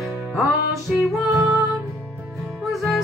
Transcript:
All she wanted was a